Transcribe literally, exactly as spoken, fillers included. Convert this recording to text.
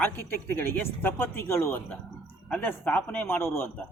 ಆರ್ಕಿಟೆಕ್ಟ್ಗಳಿಗೆ ಸ್ಥಪತಿಗಳು ಅಂತ, ಅಂದರೆ ಸ್ಥಾಪನೆ ಮಾಡೋರು ಅಂತ.